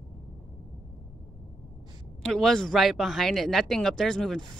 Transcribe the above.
It was right behind it, and that thing up there is moving